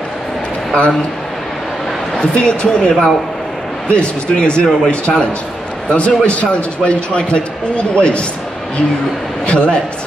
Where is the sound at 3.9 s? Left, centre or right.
Left.